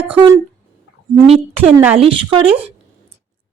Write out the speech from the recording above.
এখন মিথ্যে নালিশ করে।